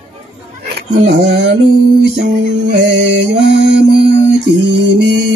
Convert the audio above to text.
Lawm lub xyoo es yuav muab tsis me.